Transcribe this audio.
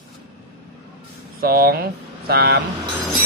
2 3